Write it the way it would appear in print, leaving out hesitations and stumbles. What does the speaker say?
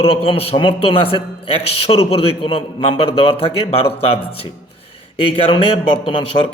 রকম সমর্থন আছে, 100-র উপর যদি কোনো নাম্বার দেওয়ার থাকে ভারত তা দিচ্ছে। এই কারণে বর্তমান সরকার।